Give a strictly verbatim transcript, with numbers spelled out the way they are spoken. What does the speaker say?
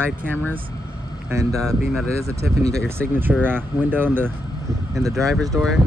Side cameras, and uh, being that it is a Tiffin, you got your signature uh, window in the in the driver's door.